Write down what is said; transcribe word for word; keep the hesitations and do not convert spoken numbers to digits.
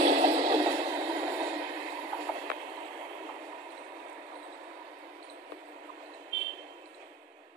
(no speech)